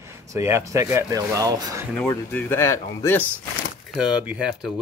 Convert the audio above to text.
So you have to take that belt off. In order to do that on this Cub, you have to